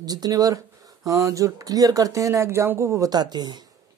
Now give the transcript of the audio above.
जितने बार जो क्लियर करते हैं ना एग्जाम को वो बताते हैं।